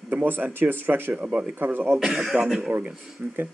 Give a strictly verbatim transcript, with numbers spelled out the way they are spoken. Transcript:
The most anterior structure about it covers all the abdominal organs. Okay.